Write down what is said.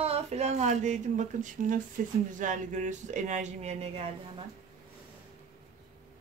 Filan haldeydim. Bakın şimdi nasıl sesim düzeldi görüyorsunuz. Enerjim yerine geldi hemen.